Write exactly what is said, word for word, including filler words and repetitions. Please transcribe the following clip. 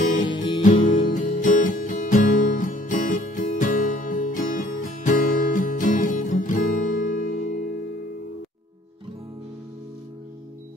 (no speech)